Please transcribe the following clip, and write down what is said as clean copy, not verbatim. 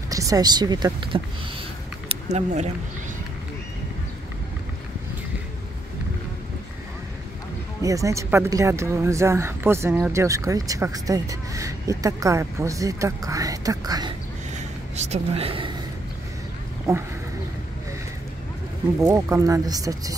Потрясающий вид оттуда на море. Я, знаете, подглядываю за позами. Вот девушка, видите, как стоит. И такая поза, и такая, и такая. Чтобы... О, боком надо встать.